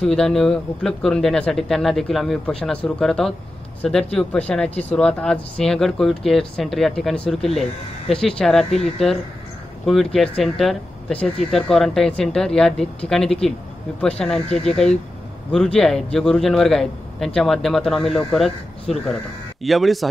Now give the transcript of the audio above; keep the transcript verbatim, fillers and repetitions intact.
सुविधा उपलब्ध करून देण्यासाठी त्यांना देखील आम्ही विपश्यना सुरू करत आहोत. सदरची विपश्यनाची सुरुवात आज सिंहगड Covid care centre या ठिकाणी सुरू केली आहे. तसेच शहरातील इतर Covid care centre तसेच इतर क्वारंटाईन सेंटर या ठिकाणी देखील विपश्यनांचे जे काही गुरुजी आहेत, जे गुरुजन वर्ग आहेत, त्यांच्या माध्यमातून आम्ही लवकरच सुरू करत आहोत. यावेळी.